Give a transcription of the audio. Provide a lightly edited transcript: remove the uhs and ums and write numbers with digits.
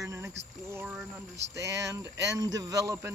And explore and understand and develop and